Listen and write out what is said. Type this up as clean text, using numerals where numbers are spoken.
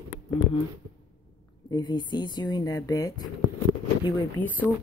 If he sees you in that bed, he will be so